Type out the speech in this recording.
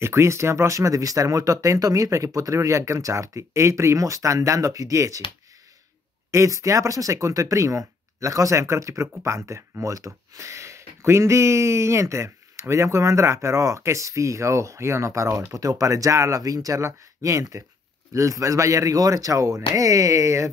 E qui settimana prossima devi stare molto attento, Mir, perché potrebbero riagganciarti. E il primo sta andando a più 10. E settimana prossima sei contro il primo. La cosa è ancora più preoccupante, molto. Quindi niente, vediamo come andrà, però che sfiga, oh, io non ho parole. Potevo pareggiarla, vincerla, niente. Sbaglia il rigore, ciaone. E